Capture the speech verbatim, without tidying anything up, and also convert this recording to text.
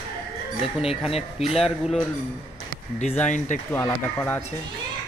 দেখুন, এখানে পিলারগুলোর ডিজাইনটা একটু আলাদা করা আছে।